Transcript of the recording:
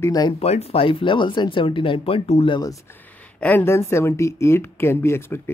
79.5 levels and 79.2 levels, and then 78 can be expected.